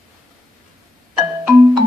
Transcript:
(no speech)